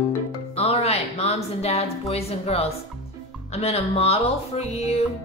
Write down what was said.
All right, moms and dads, boys and girls, I'm going to model for you.